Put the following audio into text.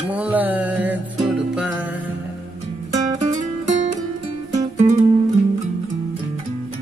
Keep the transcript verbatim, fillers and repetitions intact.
Moonlight through the pines.